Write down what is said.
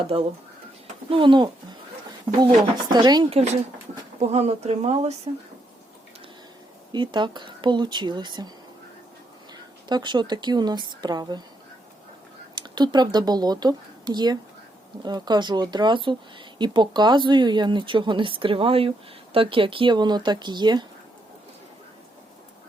Падало. Ну, воно було стареньке вже, погано трималося. І так вийшло. Так що такі у нас справи. Тут, правда, болото є, кажу одразу. І показую, я нічого не скриваю. Так як є, воно так і є.